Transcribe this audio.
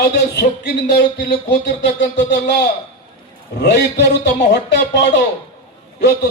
ಯಾವುದೇ ಸೊಕ್ಕಿನಿಂದ ಇವತ್ತು ಇಲ್ಲಿ ಕೂತಿರ್ತಕ್ಕಂಥದ್ದಲ್ಲ. ರೈತರು ತಮ್ಮ ಹೊಟ್ಟೆಪಾಡು ಇವತ್ತು.